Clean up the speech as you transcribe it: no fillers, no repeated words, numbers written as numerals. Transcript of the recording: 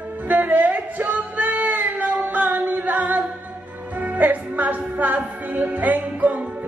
Derecho de la humanidad es más fácil encontrar.